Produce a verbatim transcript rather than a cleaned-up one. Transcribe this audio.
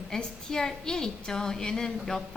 에스티알 일 있죠. 얘는 몇